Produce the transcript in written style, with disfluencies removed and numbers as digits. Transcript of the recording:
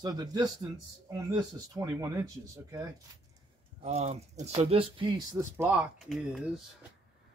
So the distance on this is 21 inches, okay? And so this piece, this block is